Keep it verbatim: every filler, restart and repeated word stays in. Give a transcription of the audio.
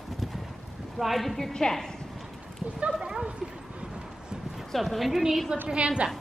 Ride with your chest. It's so bouncy. So bend your knees, lift your hands up.